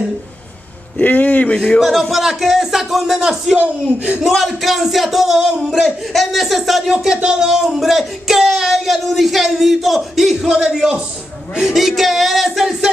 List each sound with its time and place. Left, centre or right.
0.9 s a man's voice: left
1.8 s speech: centre
3.5 s speech: right
4.2 s speech: centre